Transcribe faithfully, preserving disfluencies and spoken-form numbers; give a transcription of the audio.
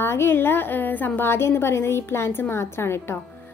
ആകെയുള്ള സമ്പാദ്യം എന്ന് പറയുന്നത് ഈ പ്ലാന്റ്സ് മാത്രമാണ് കേട്ടോ.